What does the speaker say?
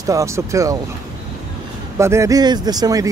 Stars hotel. But the idea is the same idea.